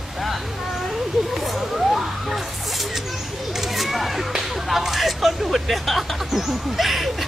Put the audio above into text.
เขาดูดเนี่ย